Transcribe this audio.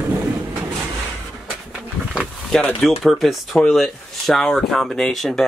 Got a dual purpose toilet shower combination back.